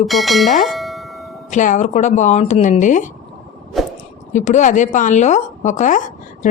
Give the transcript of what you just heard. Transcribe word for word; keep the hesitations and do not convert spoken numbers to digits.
పోకుండా ఫ్లేవర్ కూడా బాగుంటుందండి. ఇప్పుడు అదే పాన్లో ఒక.